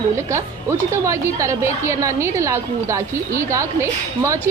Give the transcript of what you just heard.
ಮೂಲಕ ಉಚಿತವಾಗಿ ತರಬೇತಿಯನ್ನ ನೀಡಲಾಗುವುದಾಗಿ ಈಗಾಗಲೇ ಮಾಜಿ.